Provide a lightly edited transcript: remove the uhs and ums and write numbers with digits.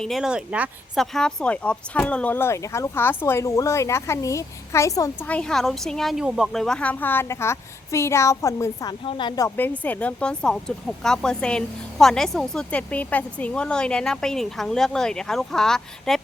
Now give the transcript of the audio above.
ได้เลยนะ สภาพสวยออปชั่นล้วนๆเลยนะคะ ลูกค้าสวยหรูเลยนะคันนี้ใครสนใจหารถใช้งานอยู่บอกเลยว่าห้ามพลาดนะคะ ฟรีดาวน์ผ่อน13,000เท่านั้น ดอกเบี้ยพิเศษเริ่มต้น 2.69%ผ่อนได้สูงสุด 7 ปี 84 งวดเลย แนะนำไปอีกหนึ่งทางเลือกเลยนะคะ ลูกค้าได้